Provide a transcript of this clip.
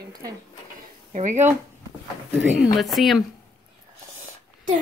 Same time. Here we go. Let's see him.